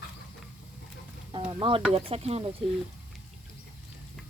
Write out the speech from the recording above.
หม้อเดือดสัก5 นาที